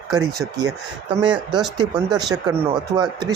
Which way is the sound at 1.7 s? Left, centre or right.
Centre.